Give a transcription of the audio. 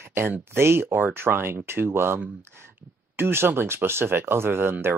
And they are trying to do something specific other than their